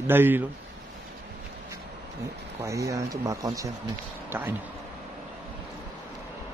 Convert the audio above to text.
Đầy luôn. Đấy, quay cho bà con xem này, trái này.